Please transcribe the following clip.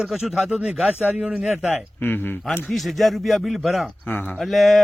કશું થતું જ નહીં, ઘાસચારીઓનું નેટ થાય. હમ હમ અને 30,000 રૂપિયા બિલ ભરા. હા હા એટલે.